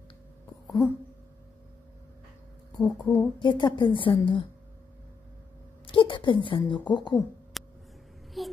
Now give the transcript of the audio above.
Cucú. Cucú, ¿qué estás pensando? ¿Qué estás pensando, Cucú?